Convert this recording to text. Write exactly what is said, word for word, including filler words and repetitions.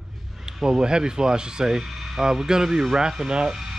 Well, with heavy flow, I should say. Uh, we're gonna be wrapping up.